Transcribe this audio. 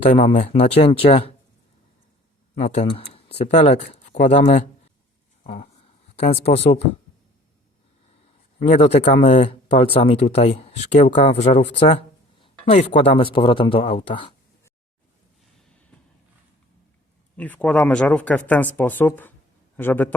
Tutaj mamy nacięcie na ten cypelek. Wkładamy w ten sposób. Nie dotykamy palcami tutaj szkiełka w żarówce. No i wkładamy z powrotem do auta. I wkładamy żarówkę w ten sposób, żeby to